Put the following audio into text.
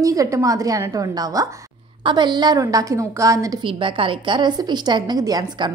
കെട്ട് മാതിരിയാണ് കേട്ടോ ഉണ്ടാവുക. അപ്പോൾ എല്ലാവരും ഉണ്ടാക്കി നോക്കുക, എന്നിട്ട് ഫീഡ്ബാക്ക് അറിയിക്കുക. റെസിപ്പി ഇഷ്ടമായിട്ടുണ്ടെങ്കിൽ ധ്യാൻസ്.